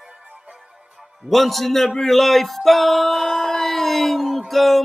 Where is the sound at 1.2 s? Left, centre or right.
Centre.